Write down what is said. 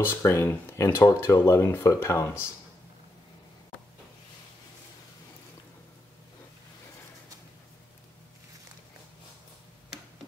Screen and torque to 11 foot-pounds.